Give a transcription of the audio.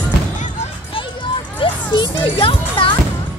Ey, ja, Tina Jamna.